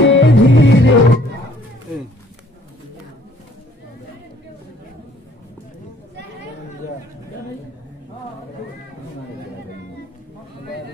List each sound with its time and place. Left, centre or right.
0.0 s music: left